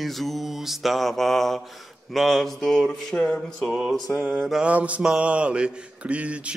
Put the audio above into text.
Zůstává. Navzdor všem, co se nám smáli, klíč.